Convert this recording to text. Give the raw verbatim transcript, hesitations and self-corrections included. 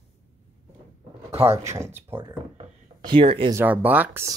Car transporter. Here is our box.